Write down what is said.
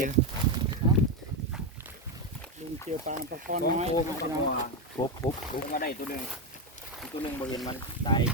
ลุงเจอปลาปลาคอน้อยนะพี่น้อง กบกบกบ มาได้ตัวหนึ่ง อีกตัวหนึ่งบ่เห็นมันตาย